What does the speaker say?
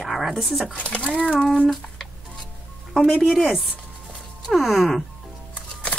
This is a crown. Oh, maybe it is.